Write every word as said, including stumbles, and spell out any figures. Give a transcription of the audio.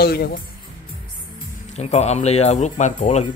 Tư nha quý. Những con âm ly uh, Brookman cổ là.